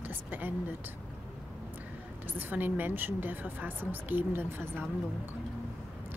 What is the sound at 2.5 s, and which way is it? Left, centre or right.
A woman's voice, right.